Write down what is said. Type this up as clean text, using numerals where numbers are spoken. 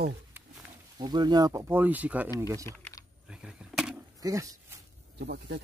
Mobilnya Pak Polisi kayak ini guys ya. Keren, keren, keren. Oke guys, coba kita.